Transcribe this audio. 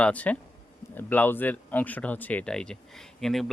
আছে। ব্লাউজের অংশটা হচ্ছে এটা, এই যে এখান থেকে।